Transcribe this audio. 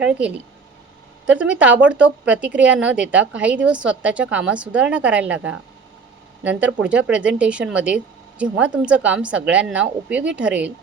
केली तर तुम्ही ताबडतोब प्रतिक्रिया न देता काही दिवस स्वतःच्या कामात सुधारणा करायला लागा. नंतर पुढच्या प्रेझेंटेशनमध्ये जेव्हा तुमचं काम सगळ्यांना उपयोगी ठरेल.